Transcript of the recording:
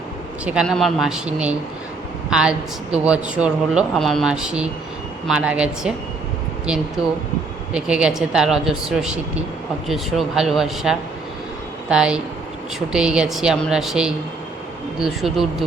সেখানে আমার মাসি নেই। আজ 2 বছর হলো আমার মাসি মারা গেছে, কিন্তু রেখে গেছে তার অজস্র স্মৃতি, অজস্র ভালোবাসা। তাই ছুটেই গেছি আমরা সেই সুদূর।